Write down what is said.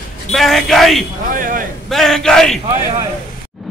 महंगाई, महंगाई।